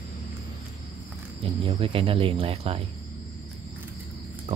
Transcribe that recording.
Nhìn vô cái cây nó liền lạc lại.